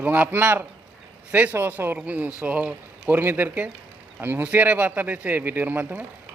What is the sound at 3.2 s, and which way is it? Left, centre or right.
Speech, right.